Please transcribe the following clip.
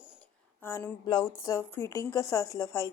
आणि ब्लाऊजचं फिटिंग कसं असलं पाहिजे.